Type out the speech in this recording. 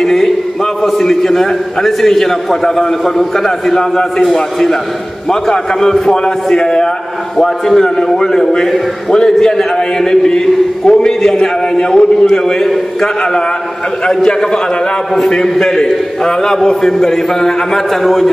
Sini m'a fɔ sini kɛnɛ ani sini kɛnɛ kɔta fana kɔdu ka taa se lanza se waati la ma k'a kama fɔla siyaya waati min na ne wo le we wo le diya ni Ala ɲɛ ne bi ko min diya ni Ala ɲɛ wo dugu le we ka Ala a ja ka fɔ Ala la bo fɛn bɛɛ le, Ala la bo fɛn bɛɛ le fana a ma taa n'o.